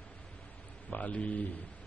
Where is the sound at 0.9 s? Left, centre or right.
Left.